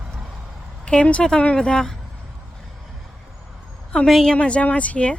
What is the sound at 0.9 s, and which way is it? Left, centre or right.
Speech, centre.